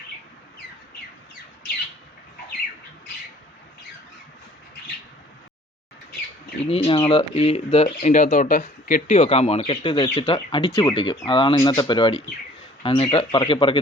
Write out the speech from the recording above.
ഇനി ഞങ്ങൾ ഈ ഇത് ഇതിന്റെ അകത്തോട്ട് കെട്ടി വെക്കാൻ പോവാണ്. കെട്ടി വെച്ചിട്ട് അടിച്ച് പൊട്ടിക്കും. അതാണ് ഇന്നത്തെ പരിപാടി. എന്നിട്ട് പറക്കി പറക്കി.